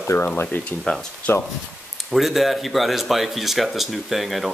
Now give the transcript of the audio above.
They're around like 18 pounds. So we did that. He brought his bike. He just got this new thing. I don't